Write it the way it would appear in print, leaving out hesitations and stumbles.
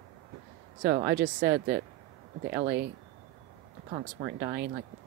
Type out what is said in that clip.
So I just said that the LA punks weren't dying like